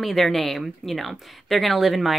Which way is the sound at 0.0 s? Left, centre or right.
Centre.